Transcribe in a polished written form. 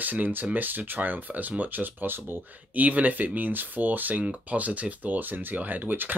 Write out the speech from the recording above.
Listening to Mr. Triumph as much as possible, even if it means forcing positive thoughts into your head, which